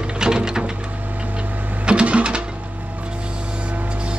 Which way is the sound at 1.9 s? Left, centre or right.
Right.